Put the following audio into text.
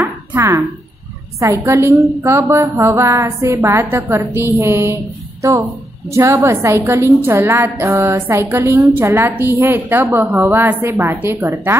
था। साइकिलिंग कब हवा से बात करती है? तो जब साइकिलिंग चलाती है तब हवा से बातें करता।